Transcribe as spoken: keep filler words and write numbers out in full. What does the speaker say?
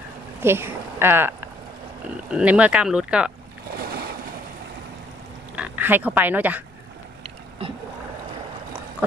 โอเคเอ่อ ในเมื่อกล้ามหลุดก็ ให้เข้าไปเนาะจ้ะ ก็